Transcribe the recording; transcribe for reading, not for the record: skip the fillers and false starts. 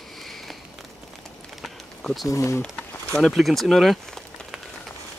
Kurz nochmal ein kleiner Blick ins Innere.